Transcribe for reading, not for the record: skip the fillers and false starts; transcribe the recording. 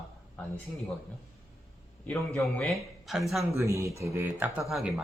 많이 생기거든요. 이런 경우에 판상근이 되게 딱딱하게